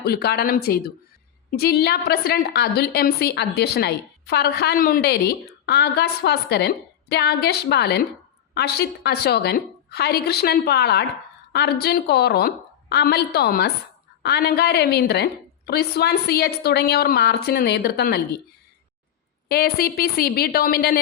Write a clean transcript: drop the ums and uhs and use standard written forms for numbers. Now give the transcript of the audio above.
ഉദ്ഘാടനം ചെയ്തു. ജില്ലാ പ്രസിഡന്റ് അതുൽ MC അധ്യക്ഷനായി. ഫർഹാൻ മുണ്ടേരി, ആകാശ് ഭാസ്കരൻ, രാകേഷ് ബാലൻ, അഷിത് അശോകൻ, ഹരികൃഷ്ണൻ പാളാട്, അർജുൻ കോറോം, അമൽ തോമസ്, അനഘ രവീന്ദ്രൻ, റിസ്വാൻ CH തുടങ്ങിയവർ മാർച്ചിന് നേതൃത്വം നൽകി. ACP Sibi ടോമിന്റെ.